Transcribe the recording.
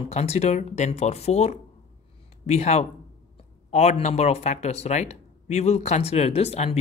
Consider. Then for 4, we have odd number of factors, right? We will consider this and we